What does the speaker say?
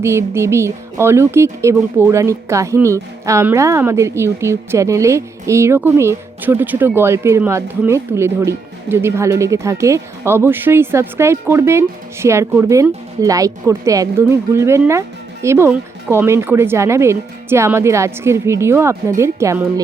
দেব দেবীর অলৌকিক এবং পৌরাণিক কাহিনী আমরা আমাদের ইউটিউব চ্যানেলে এইরকমই ছোট ছোট গল্পের মাধ্যমে তুলে ধরি। যদি ভালো লেগে থাকে অবশ্যই সাবস্ক্রাইব করবেন, শেয়ার করবেন, লাইক করতে একদমই ভুলবেন না এবং কমেন্ট করে জানাবেন যে আমাদের আজকের ভিডিও আপনাদের কেমন।